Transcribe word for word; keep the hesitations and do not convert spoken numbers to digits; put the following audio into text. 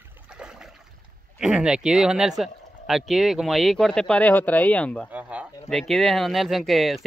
De aquí dijo Nelson, aquí como ahí corte parejo traían, va. Ajá. De aquí dijo Nelson que